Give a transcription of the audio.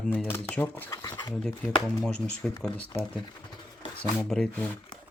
Язичок, завдяки якому можна швидко достати саму бритву.